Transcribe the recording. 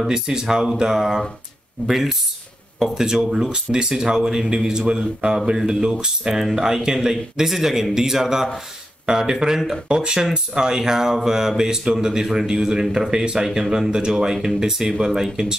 This is how the builds of the job looks. This is how an individual build looks, and I can like, this is again, these are the different options I have based on the different user interface. I can run the job, I can disable, I can